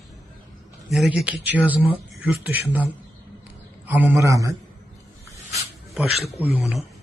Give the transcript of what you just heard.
NRG Kick cihazımı yurt dışından almama rağmen başlık uyumunu,